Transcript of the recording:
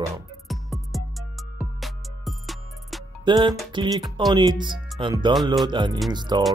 Then click on it and download and install.